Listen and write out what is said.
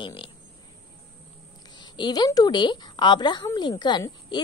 Even today, Abraham Lincoln